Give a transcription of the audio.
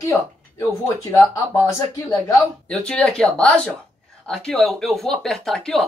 Aqui, ó, eu vou tirar a base aqui, legal? Eu tirei aqui a base, ó. Aqui, ó, eu vou apertar aqui, ó.